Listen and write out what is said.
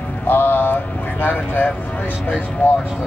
We managed to have 3 spacewalks.